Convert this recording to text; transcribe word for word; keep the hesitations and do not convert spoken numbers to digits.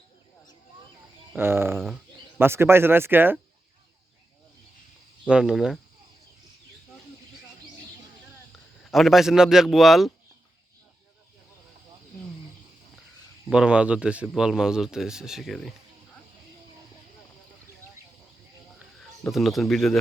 আহ, মাছকে পাইছেন আজকে? ধরেন না, আপনি পাইছেন না দু এক বোয়াল? বড় মাছ ধরতে এসে, বোয়াল মাছ ধরতে এসে শিকারি। নতুন নতুন ভিডিও।